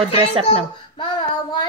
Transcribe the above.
Dress up now. Mama, I want.